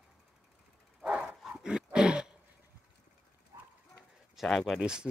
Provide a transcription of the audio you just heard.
Cha kua rusu.